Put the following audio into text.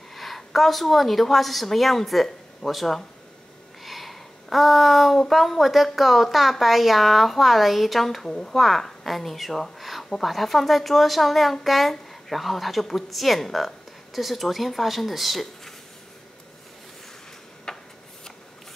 告诉我你的画是什么样子。我说。我帮我的狗大白牙画了一张图画。安妮说，我把它放在桌上晾干，然后它就不见了。这是昨天发生的事。